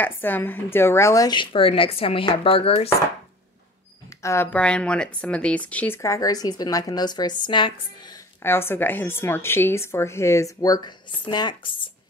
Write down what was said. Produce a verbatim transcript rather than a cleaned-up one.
Got some dill relish for next time we have burgers. Uh, Brian wanted some of these cheese crackers. He's been liking those for his snacks. I also got him some more cheese for his work snacks.